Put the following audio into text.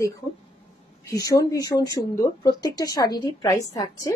দেখুন, ভীষণ ভীষণ সুন্দর। প্রত্যেকটা শাড়িরই প্রাইস থাকছে।